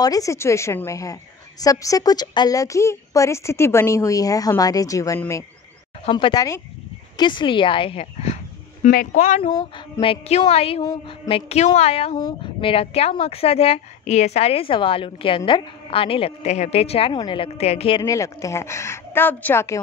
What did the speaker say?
और ही सिचुएशन में है, सबसे कुछ अलग ही परिस्थिति बनी हुई है हमारे जीवन में। हम पता नहीं किस लिए आए हैं, मैं कौन हूँ, मैं क्यों आई हूँ, मैं क्यों आया हूँ, मेरा क्या मकसद है। ये सारे सवाल उनके अंदर आने लगते हैं, बेचैन होने लगते हैं, घेरने लगते हैं। तब जाके।